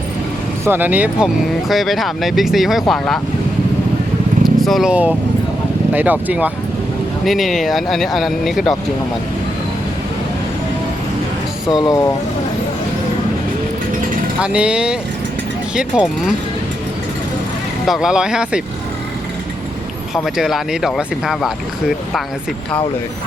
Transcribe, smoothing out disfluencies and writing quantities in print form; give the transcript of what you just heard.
ส่วนอันนี้ผมเคยไปถามในบิ๊กซีห้วยขวางละ โซโล ไหนดอกจริงวะ นี่นี่นี่อันนี้คือดอกจริงของมัน โซโล อันนี้คิดผมดอกละ150พอมาเจอร้านนี้ดอกละ15 บาท คือต่างกัน10เท่าเลย